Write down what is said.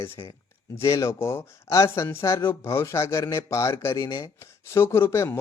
છે. જે લોકો આ સંસારરૂપ ભવસાગરને પાર કરીને સુખરૂપે.